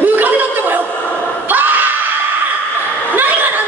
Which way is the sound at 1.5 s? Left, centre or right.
Right.